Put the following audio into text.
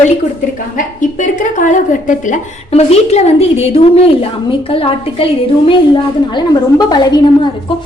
சொல்லி கொடுத்துருக்காங்க. இப்போ இருக்கிற காலகட்டத்தில் நம்ம வீட்டில் வந்து இது எதுவுமே இல்லை, அம்மிக்கல் ஆட்டுக்கல் இது எதுவுமே இல்லாதனால நம்ம ரொம்ப பலவீனமாக இருக்கோம்.